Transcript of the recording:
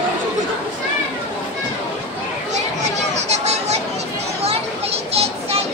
Геркулес такой мощности может полететь.